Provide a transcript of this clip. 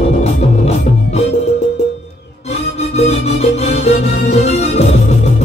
(no speech)